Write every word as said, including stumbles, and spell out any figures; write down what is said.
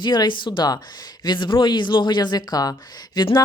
Звіра й суда, від зброї й злого язика, від.